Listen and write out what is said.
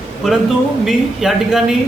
परंतु मी या ठिकाणी.